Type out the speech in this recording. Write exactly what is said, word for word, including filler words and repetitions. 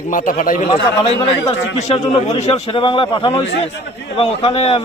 মাথা ফাটাই ফেলেছে। মাথা ফাটাই ফেলেছে। তার চিকিৎসার জন্য বরিশাল শেরেবাংলায় পাঠানো হয়েছে এবং ওখানে।